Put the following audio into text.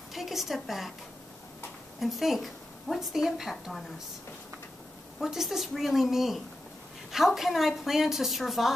Take a step back and think, what's the impact on us? What does this really mean? How can I plan to survive?